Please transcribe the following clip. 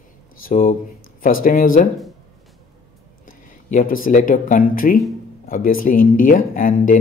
So first time user, you have to select your country, obviously India, and then